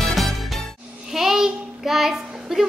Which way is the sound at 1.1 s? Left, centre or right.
Centre.